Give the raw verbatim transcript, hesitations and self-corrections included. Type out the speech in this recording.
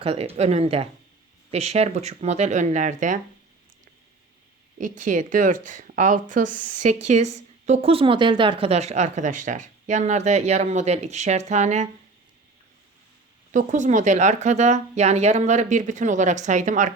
Önünde. Beşer buçuk model önlerde. iki, dört, altı, sekiz, dokuz modelde arkadaş, arkadaşlar. Yanlarda yarım model ikişer tane. dokuz model arkada, yani yarımları bir bütün olarak saydım.